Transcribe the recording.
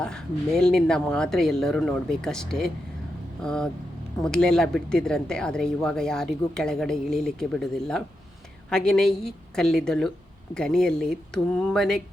ಮೇಲಿನಿಂದ ಮಾತ್ರ ಎಲ್ಲರೂ ನೋಡಬೇಕಷ್ಟೇ. ಮೊದಲೆಲ್ಲ ಬಿಡ್ತಿದ್ರಂತೆ, ಆದರೆ ಇವಾಗ ಯಾರಿಗೂ ಕೆಳಗಡೆ ಇಳೀಲಿಕ್ಕೆ ಬಿಡೋದಿಲ್ಲ. ಹಾಗೆಯೇ ಈ ಕಲ್ಲಿದ್ದಲು ಗಣಿಯಲ್ಲಿ ತುಂಬಾ.